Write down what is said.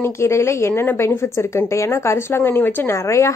கீரையில என்னென்ன பெனிஃபிட்ஸ் இருக்குன்ட்டு. ஏன்னா கரிசலாங்கண்ணி வச்சு நிறைய